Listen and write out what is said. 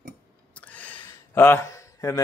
And